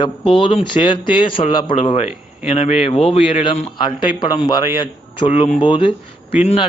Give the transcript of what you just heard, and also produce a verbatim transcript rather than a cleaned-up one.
எப்போதும் சேர்த்தே சொல்லப்படுபவை. எனவே ஓவியரிடம் அட்டைப்படம் வரையச் சொல்லும்போது பின்.